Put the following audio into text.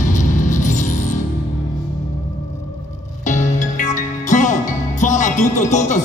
Fala tu que eu tô cansado.